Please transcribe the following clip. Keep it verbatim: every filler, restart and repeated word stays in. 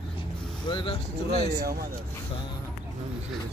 رای رفت تو نیست. آمد.